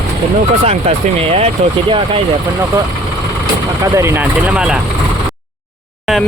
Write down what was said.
तर नको सांगतास तुम्ही, ए, ठोकी द्या काय द्या, पण नको पक्का दरी आणतील ना मला.